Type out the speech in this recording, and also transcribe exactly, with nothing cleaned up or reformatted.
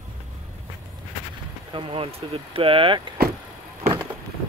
Come on to the back.